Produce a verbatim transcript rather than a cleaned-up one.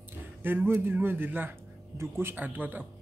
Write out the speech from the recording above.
Et loin de, loin de là, de gauche à droite,